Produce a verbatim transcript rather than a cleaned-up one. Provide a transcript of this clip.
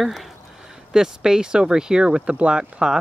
This space over here with the black plastic.